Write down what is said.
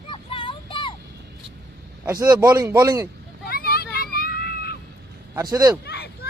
Harshadev bowling, bowling. Harshadev.